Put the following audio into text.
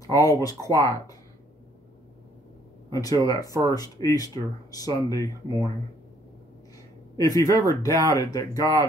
All was quiet until that first Easter Sunday morning. If you've ever doubted that God